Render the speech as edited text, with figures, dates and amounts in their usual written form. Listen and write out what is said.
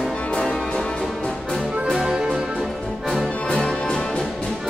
(no speech)